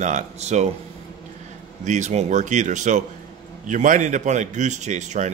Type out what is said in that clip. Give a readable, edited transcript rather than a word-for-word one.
Not. So these won't work either. So you might end up on a goose chase trying